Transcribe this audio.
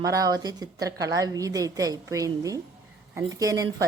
అమరావతి చిత్రకళా వీధి అయితే అయిపోయింది. అందుకే నేను.